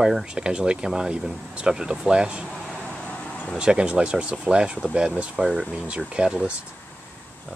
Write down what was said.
Check engine light came on, even started to flash. When the check engine light starts to flash with a bad misfire, it means your catalyst